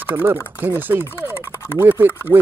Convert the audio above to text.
A little. Can you see? Good. Whip it.